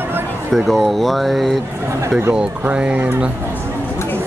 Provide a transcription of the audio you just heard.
Big old light, big old crane.